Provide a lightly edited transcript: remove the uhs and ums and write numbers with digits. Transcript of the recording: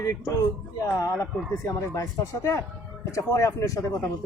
একটু আলাপ করতেছি আমার এক বাইস্তার সাথে। আচ্ছা, পরে আপনার সাথে কথা বলতে।